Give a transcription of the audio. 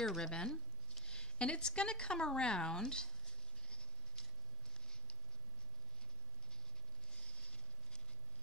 Ribbon, and it's going to come around.